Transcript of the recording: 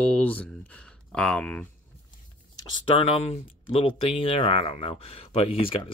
And sternum little thingy there. I don't know. But he's got his